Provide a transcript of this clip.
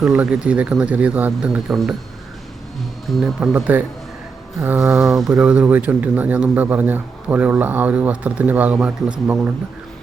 കളിലൊക്കെ ചെയ്തേക്കുന്ന ചെറിയ സാധനങ്ങളൊക്കെ ഉണ്ട്. പിന്നെ പണ്ടത്തെ പുരോഹിതർ ഉപയോഗിച്ചുകൊണ്ടിരുന്ന ഞാൻ മുമ്പേ പറഞ്ഞ പോലെയുള്ള ആ ഒരു വസ്ത്രത്തിന്റെ ഭാഗമായിട്ടുള്ള സംഭവങ്ങളുണ്ട്.